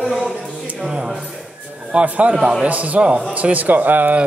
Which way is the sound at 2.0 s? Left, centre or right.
Right.